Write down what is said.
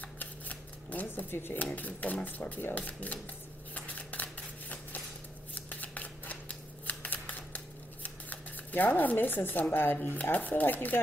What is the future energy for my Scorpios, please? Y'all are missing somebody. I feel like you